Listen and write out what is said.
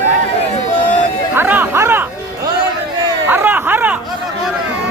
Hara Hara Hara Hara.